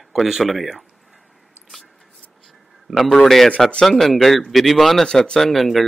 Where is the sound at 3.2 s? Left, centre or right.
Centre.